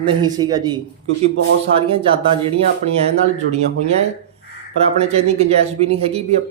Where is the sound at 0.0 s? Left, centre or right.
Centre.